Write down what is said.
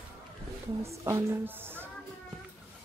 Das alles.